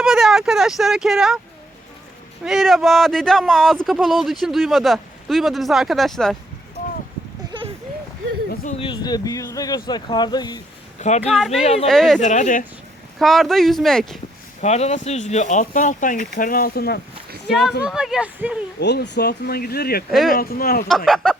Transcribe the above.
Merhaba de arkadaşlara Kerem. Merhaba dedi ama ağzı kapalı olduğu için duymadı. Duymadınız arkadaşlar. Nasıl yüzülüyor? Bir yüzme göster. Karda yüzmeyi anlat bizlere hadi. Karda yüzmek. Karda nasıl yüzülüyor? Alttan alttan git. Karın altından. Su altından. Ya baba gösteriyor. Oğlum su altından gidilir ya. Karın Evet. altından altından git.